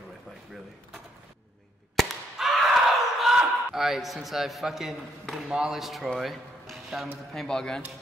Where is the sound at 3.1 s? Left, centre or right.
Centre.